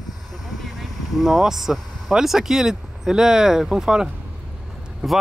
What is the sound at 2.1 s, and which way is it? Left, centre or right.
Speech, centre.